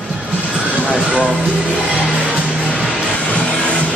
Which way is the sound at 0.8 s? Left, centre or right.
Right.